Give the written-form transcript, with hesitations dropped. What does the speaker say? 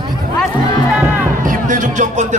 맞습니다. 김대중 정권 때.